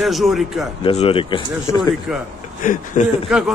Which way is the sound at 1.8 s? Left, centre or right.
Centre.